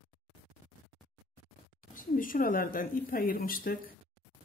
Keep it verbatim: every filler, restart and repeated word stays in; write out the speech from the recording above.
Şimdi şuralardan ip ayırmıştık.